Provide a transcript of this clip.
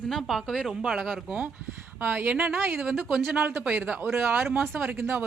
பார்க்கவே ரொம்ப அழகாக இருக்கும். என்னன்னா இது வந்து கொஞ்ச நாளுக்கு பயிர் தான், ஒரு 6 மாதம் வரைக்கும் தான்.